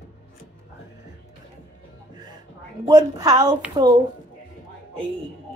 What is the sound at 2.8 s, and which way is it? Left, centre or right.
A woman's voice, centre.